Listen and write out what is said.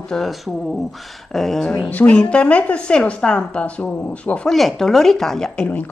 Su internet, se lo stampa su suo foglietto, lo ritaglia e lo incolla.